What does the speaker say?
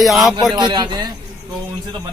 यहाँ पर आते हैं तो उनसे तो।